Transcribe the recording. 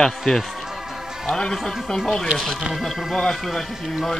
Jest. Ale wysoki są wody jeszcze, to można próbować pływać takimi małymi.